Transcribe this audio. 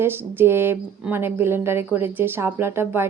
যে মানে ব্লেন্ডারে করে যে শাপলাটা।